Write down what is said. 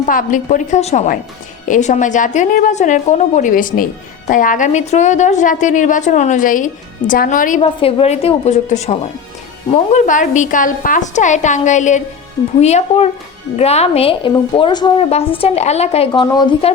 Public পরীক্ষার সময়। এই সময় জাতীয় নির্বাচনের কোনো পরিবেশ নেই। তাই আগামী ত্রয়োদশ জাতীয় নির্বাচন অনুযায়ী জানুয়ারি বা ফেব্রুয়ারিতে উপযুক্ত সময়। মঙ্গলবার বিকাল 5টায় টাঙ্গাইলের ভুইয়াপুর গ্রামে এবং পৌর শহরের বাসস্ট্যান্ড এলাকায় গণ অধিকার।